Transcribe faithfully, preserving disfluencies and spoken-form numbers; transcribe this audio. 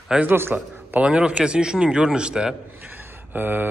Aziz do'stlar, planirovkasi shunday ko'rinishda.